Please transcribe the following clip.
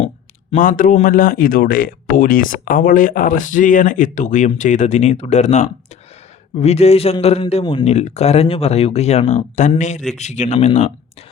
മാത്രവുമല്ല, ഇതോടെ പോലീസ് അവളെ അറസ്റ്റ് ചെയ്യാൻ എത്തുകയും ചെയ്തതിനെ തുടർന്ന് വിജയശങ്കറിന്റെ മുന്നിൽ കരഞ്ഞു പറയുകയാണ് തന്നെ രക്ഷിക്കണമെന്ന്.